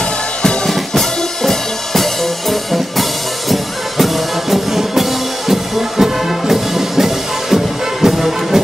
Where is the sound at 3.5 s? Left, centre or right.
Centre.